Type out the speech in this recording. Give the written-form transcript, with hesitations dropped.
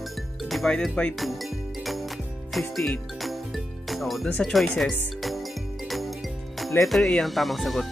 Divided by 2, 58. So, dun sa choices, letter A ang tamang sagot.